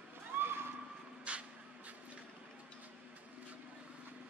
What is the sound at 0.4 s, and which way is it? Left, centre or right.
Neigh, right.